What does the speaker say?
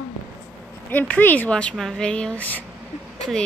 And please watch my videos. Please.